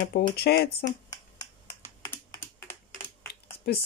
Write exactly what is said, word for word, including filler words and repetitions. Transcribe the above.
Получается. Спасибо.